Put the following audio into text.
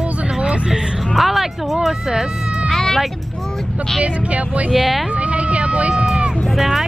Bulls and the horses. I like the horses. I like the bulls. Look, there's a cowboy. Yeah. Say hey, cowboy. Say hi,